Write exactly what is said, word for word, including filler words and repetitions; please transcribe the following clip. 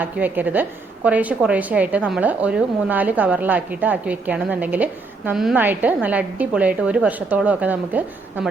ആക്കി വെക്കരുത്. കുറേശ്ശെ കുറേശ്ശെ ആയിട്ട് നമ്മൾ ഒരു മൂന്നാല് കവറിലാക്കിയിട്ട് ആക്കി വെക്കുകയാണെന്നുണ്ടെങ്കിൽ നന്നായിട്ട് നല്ല അടിപൊളിയായിട്ട് ഒരു വർഷത്തോളമൊക്കെ നമുക്ക് നമ്മുടെ.